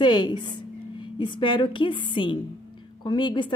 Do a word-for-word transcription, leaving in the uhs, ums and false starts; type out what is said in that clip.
Vocês? Espero que sim. Comigo está